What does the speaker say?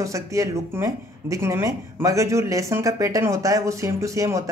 हो सकती है लुक में, दिखने में, मगर जो लेसन का पैटर्न होता है वो same to same होता है।